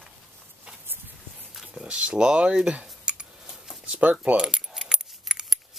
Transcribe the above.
Gonna slide the spark plug.